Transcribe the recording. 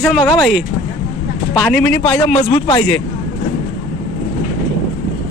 बघा भाई, पाणी बिणी पाहिजे, मजबूत पाहिजे.